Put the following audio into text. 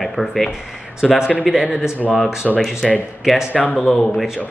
Perfect. So that's going to be the end of this vlog. So like she said, guess down below which